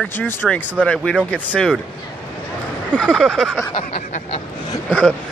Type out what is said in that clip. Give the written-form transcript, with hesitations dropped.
Juice drink so that we don't get sued.